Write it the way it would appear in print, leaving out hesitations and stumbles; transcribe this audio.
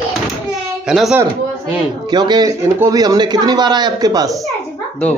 है ना सर? क्योंकि इनको भी हमने कितनी बार आए आपके पास? दो।